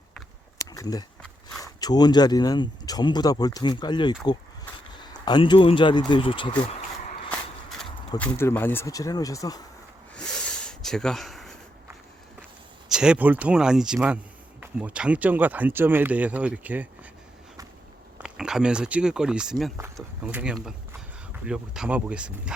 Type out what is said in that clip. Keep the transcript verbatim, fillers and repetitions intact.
근데 좋은 자리는 전부 다 벌통이 깔려 있고 안 좋은 자리들조차도 벌통들을 많이 설치를 해 놓으셔서 제가 제 벌통은 아니지만 뭐 장점과 단점에 대해서 이렇게 가면서 찍을 거리 있으면 또 영상에 한번 올려 담아 보겠습니다.